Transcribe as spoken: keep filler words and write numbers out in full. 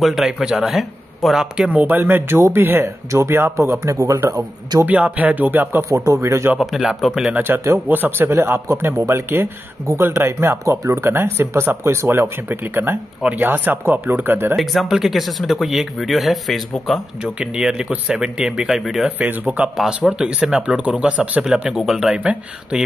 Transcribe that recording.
Google drive में जाना है और आपके मोबाइल में जो भी है, जो भी आप अपने गूगल जो भी आप है, जो भी आपका फोटो वीडियो जो आप अपने लैपटॉप में लेना चाहते हो, वो सबसे पहले आपको अपने मोबाइल के गूगल ड्राइव में आपको अपलोड करना है। सिंपल से आपको इस वाले ऑप्शन पे क्लिक करना है और यहाँ से आपको अपलोड कर देना है। एग्जाम्पल के केसेस में देखो, ये एक वीडियो है फेसबुक का, जो कि नियरली कुछ seventy M B का वीडियो है, फेसबुक का पासवर्ड। तो इसे मैं अपलोड करूंगा सबसे पहले अपने गूगल ड्राइव में। तो ये।